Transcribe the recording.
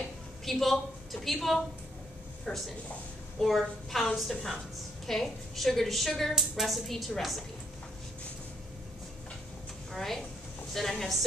People to people, person, or pounds to pounds, okay? Sugar to sugar, recipe to recipe. All right? Then I have